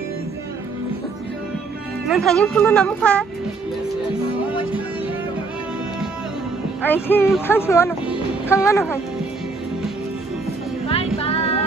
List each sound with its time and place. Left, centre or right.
2.0 s speech: centre
6.8 s speech: centre
11.1 s child singing: centre